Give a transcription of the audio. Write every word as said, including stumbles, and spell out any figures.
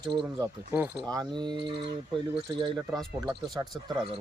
वरून जातो. हो हो आणि पहिली गोष्ट, यायला ट्रान्सपोर्ट लागतं साठ सत्तर हजार.